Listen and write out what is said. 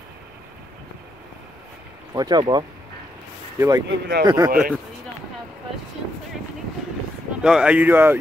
Watch out, Bob. You're like moving out of the way. So you don't have questions or anything? No, you.